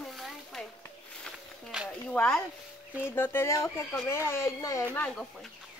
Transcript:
Mi mami, pues. Pero igual, si no tenemos que comer, ahí no hay mango, pues.